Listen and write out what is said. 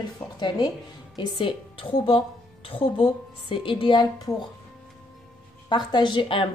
الفوق تاني. Et c'est trop beau, trop beau, c'est idéal pour partager un.